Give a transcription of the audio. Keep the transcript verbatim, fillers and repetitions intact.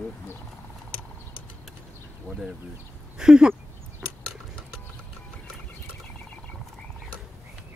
It, but whatever.